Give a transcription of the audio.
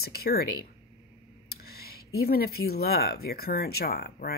Security. Even if you love your current job, right?